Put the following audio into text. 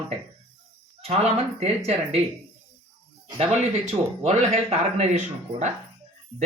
ఉంటాయి. చాలామంది తేల్చారండి. WHO, world health organisation కూడా.